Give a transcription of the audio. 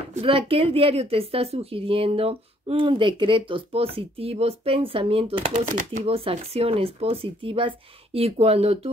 Raquel Diario te está sugiriendo decretos positivos, pensamientos positivos, acciones positivas, y cuando tú